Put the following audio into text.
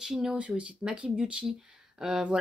Chino sur le site Maki Beauty. Voilà.